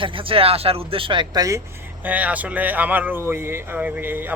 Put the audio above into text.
কাছে আসার উদ্দেশ্য একটাই, আসলে আমার ওই।